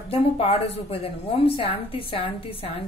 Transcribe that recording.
శబ్దము పాడచూపెదను. ఓం శాంతి శాంతి శాంతి.